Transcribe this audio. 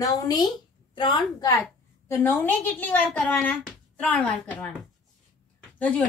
9ની 3 ઘાત. તો 9ને કેટલી વાર કરવાના? 3 વાર કરવાના. તો જુઓ.